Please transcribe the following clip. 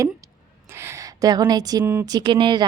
তো এখন এই চিকেনের।